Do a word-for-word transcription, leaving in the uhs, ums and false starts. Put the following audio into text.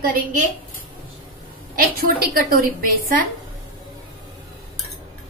करेंगे एक छोटी कटोरी बेसन।